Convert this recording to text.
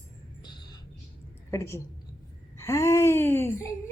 കടിക്ക്. Hi.